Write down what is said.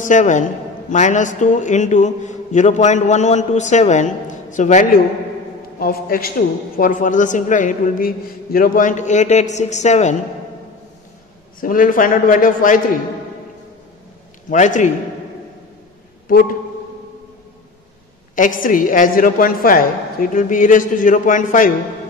7 minus 2 into 0.1127. So value of x2 for further simplifying, it will be 0.8867. Similarly, find out value of y3. Y3, put x3 as 0.5, so it will be e raised to 0.5.